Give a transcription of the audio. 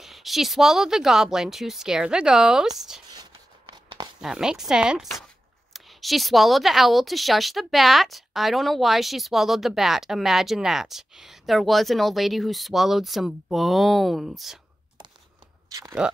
She swallowed the goblin to scare the ghost. That makes sense. She swallowed the owl to shush the bat. I don't know why she swallowed the bat. Imagine that. There was an old lady who swallowed some bones.